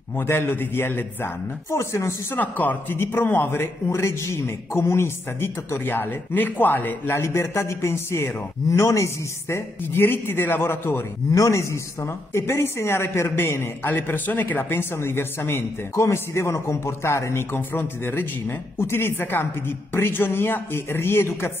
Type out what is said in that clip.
Modello DDL Zan, forse non si sono accorti di promuovere un regime comunista dittatoriale nel quale la libertà di pensiero non esiste, i diritti dei lavoratori non esistono e per insegnare per bene alle persone che la pensano diversamente come si devono comportare nei confronti del regime, utilizza campi di prigionia e rieducazione.